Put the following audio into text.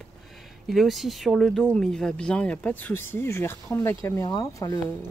Il est aussi sur le dos, mais il va bien, il n'y a pas de souci. Je vais reprendre la caméra, enfin le.